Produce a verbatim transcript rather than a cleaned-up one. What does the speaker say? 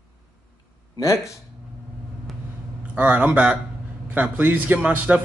Next. All right, I'm back. Can I please get my stuff?